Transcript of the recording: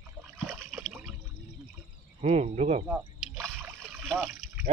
ঢুকাও।